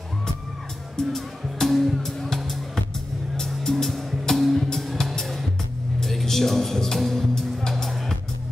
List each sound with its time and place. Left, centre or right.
0.9 s music: centre